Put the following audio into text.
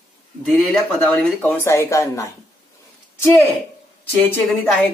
दिलेल्या पदावलीमध्ये कंस आहे का? नाही. चे चे गणित आहे.